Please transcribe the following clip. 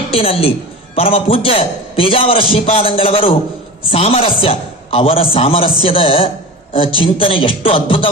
ನಿಟ್ಟಿನಲ್ಲಿ ಪರಮ ಪೂಜ್ಯ ಪೇಜಾವರ ಶ್ರೀಪಾದಂಗಳವರು ಸಾಮರಸ್ಯ, ಅವರ ಸಾಮರಸ್ಯದ ಚಿಂತನೆ ಎಷ್ಟು ಅದ್ಭುತ.